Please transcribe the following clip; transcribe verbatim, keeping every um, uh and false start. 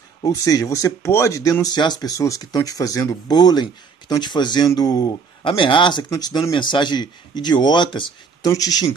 Ou seja, você pode denunciar as pessoas que estão te fazendo bullying, que estão te fazendo ameaça, que estão te dando mensagem idiotas, que estão te xingando.